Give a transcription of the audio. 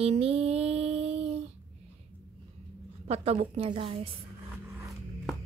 Ini photobooknya guys.